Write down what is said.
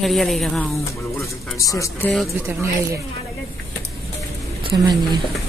ريال يا جماعة، تيشيرتات ب8 ريال. 8.